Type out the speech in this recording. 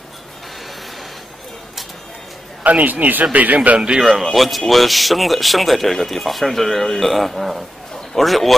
啊，你是北京本地人吗？我生在这个地方。生在这个地方。嗯。我。